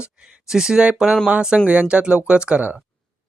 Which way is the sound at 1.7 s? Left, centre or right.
Right.